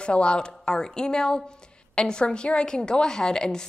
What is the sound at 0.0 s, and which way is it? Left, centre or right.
A woman's voice, left.